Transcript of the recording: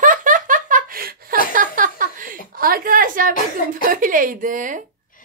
Arkadaşlar bakın böyleydi.